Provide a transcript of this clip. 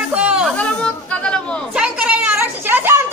కదలము కదలము. Shankaraiah arrest చేసేంత.